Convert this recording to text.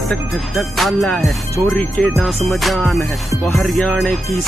धक धक धक आला है, छोरी के डांस में जान है, वो हरियाणा की।